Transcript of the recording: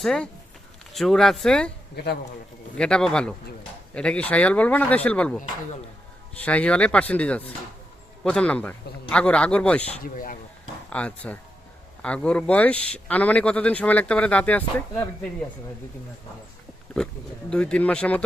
আছে, চুর আছে, গেটাপও ভালো। এটা কি শাহিওয়াল বলবো না দেশাল বলবো? শাহিওয়ালে পার্সেন্টেজ আছে। প্রথম নাম্বার। আগর, আগর বয়স? জি ভাই, আগর। আচ্ছা, আগর বয়স আনুমানিক কতদিন সময় লাগতে পারে দাঁতে আসতে? এটা দেরি আছে ভাই, 2-3 মাস দেরি আছে। 2-3 মাসের মতো।